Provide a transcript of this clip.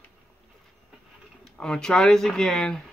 I'm gonna try this again.